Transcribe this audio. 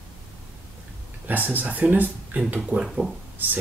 Las sensaciones en tu cuerpo se